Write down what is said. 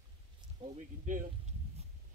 What we can do.